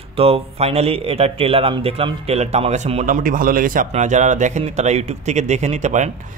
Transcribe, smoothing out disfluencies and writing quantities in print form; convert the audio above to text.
তো ফাইনালি এটা ট্রেলার আমি দেখলাম, ট্রেলারটা আমার কাছে মোটামুটি ভালো লেগেছে। আপনারা যারা দেখেননি তারা ইউটিউব থেকে দেখে নিতে পারেন।